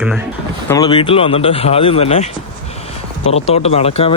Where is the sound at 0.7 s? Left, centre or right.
Centre.